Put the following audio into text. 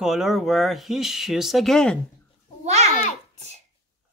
Color were his shoes again? White.